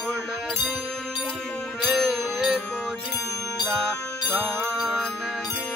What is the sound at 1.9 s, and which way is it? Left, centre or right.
Music, centre.